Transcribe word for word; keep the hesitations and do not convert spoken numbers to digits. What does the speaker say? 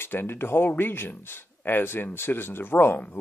Extended to whole regions, as in citizens of Rome, who